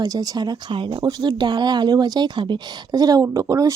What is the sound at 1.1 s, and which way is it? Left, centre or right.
Speech, right.